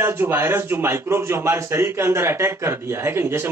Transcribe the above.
जो वायरस, जो माइक्रोब जो हमारे शरीर के अंदर अटैक कर दिया है कि नहीं, जैसे।